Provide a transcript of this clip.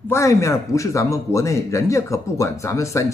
外面不是咱们国内，人家可不管咱们三。